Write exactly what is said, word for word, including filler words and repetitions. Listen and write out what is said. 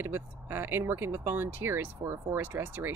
With uh, in working with volunteers for forest restoration.